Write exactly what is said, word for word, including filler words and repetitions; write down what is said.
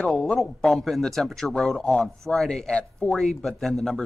A little bump in the temperature road on Friday at forty, but then the numbers